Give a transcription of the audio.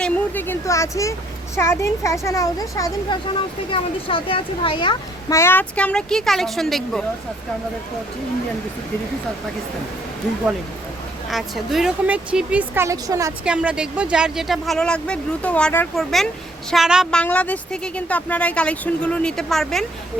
এই মুহূর্তে কিন্তু আছে স্বাধীন ফ্যাশন হাউসে। স্বাধীন ফ্যাশন হাউস থেকে আমাদের সাথে আছে ভাইয়া। ভাইয়া, আজকে আমরা কি কালেকশন দেখব? আজকে আমরা দেখতে পাচ্ছি ইন্ডিয়ান কিছু থ্রি পিস আর পাকিস্তানি দুই কোয়ালিটি। আচ্ছা, দুই রকমের three piece collection আজকে আমরা দেখব। যার যেটা ভালো লাগবে দ্রুত অর্ডার করবেন। সারা বাংলাদেশ থেকে কিন্তু আপনারা এই কালেকশনগুলো নিতে পারবেন।